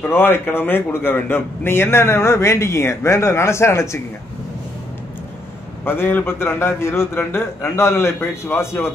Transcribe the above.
செவ்வாய்க்கிழமையே கொடுக்க வேண்டும். நீங்க என்ன வேண்டிக்கிங்க, வேண்டதை நினைச்சா நினைச்சுக்குங்க. 17/10/2022 ரெண்டாவது நிலை பயிற்சி வாசியோக.